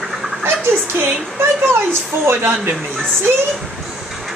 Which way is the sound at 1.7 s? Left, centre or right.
Right.